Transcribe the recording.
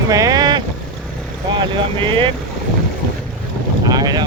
แหม ฟ้าเหลื่อมอีก ตายแล้ว